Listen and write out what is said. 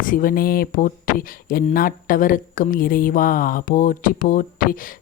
சிவனே போற்றி, எந்நாட்டவருக்கும் இறைவா போற்றி போற்றி.